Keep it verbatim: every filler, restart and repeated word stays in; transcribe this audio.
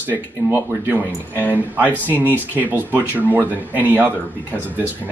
In what we're doing, and I've seen these cables butchered more than any other because of this connection.